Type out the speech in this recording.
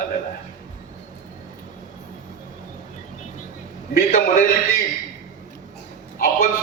आलेला आहे. मी तर म्हणेल की आपण.